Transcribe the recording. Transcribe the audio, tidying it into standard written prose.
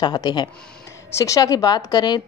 चाहते हैं। शिक्षा की बात करें।